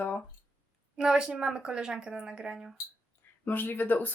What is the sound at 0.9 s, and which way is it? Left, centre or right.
A woman's voice, centre.